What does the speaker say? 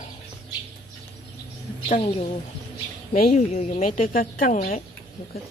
Keej yus, me yus me twb keej keej lawm, yus keej.